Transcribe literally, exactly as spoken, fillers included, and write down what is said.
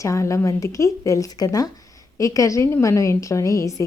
చాలామందికి తెలుసు కదా. ఈ కర్రీని మనం ఇంట్లోనే ఈజీ.